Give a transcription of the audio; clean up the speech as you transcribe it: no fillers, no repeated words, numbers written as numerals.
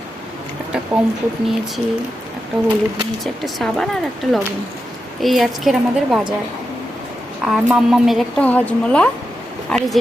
একটা কমফোর্ট নিয়েছি, একটা হলুদ নিয়েছি, একটা সাবান আর একটা লবণ। এই আজকের আমাদের বাজার। আর মাম্মামের একটা হজমোলা আর এই যে।